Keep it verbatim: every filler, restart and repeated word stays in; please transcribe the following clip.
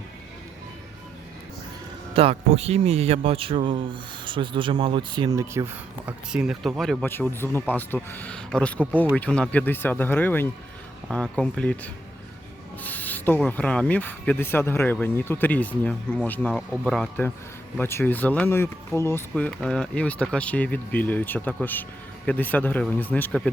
Так, по хімії я бачу щось дуже мало цінників акційних товарів. Бачу, от зубну пасту розкуповують, вона п'ятдесят гривень, компліт сто грамів, п'ятдесят гривень. І тут різні можна обрати. Бачу і зеленою полоскою, і ось така ще є відбілююча, також п'ятдесят гривень, знижка.